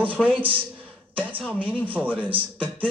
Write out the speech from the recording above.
Rates, that's how meaningful it is that this.